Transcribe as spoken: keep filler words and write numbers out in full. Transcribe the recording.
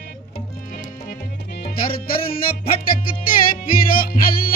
दर दर न भटकते फिरो।